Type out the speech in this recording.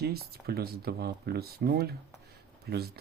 6 плюс 2 плюс 0 плюс.